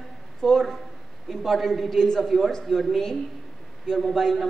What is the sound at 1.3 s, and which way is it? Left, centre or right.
Speech, centre.